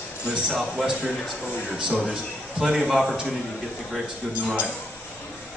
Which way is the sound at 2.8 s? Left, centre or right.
Centre.